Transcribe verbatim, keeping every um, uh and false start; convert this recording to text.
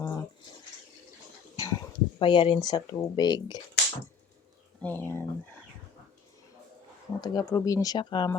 Bayarin sa tubig. Ayan. Kung taga-probinsya ka,